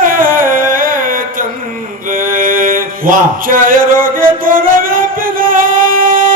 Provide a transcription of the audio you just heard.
चंद्र. वा. क्षयरोगे तो व्यापिला.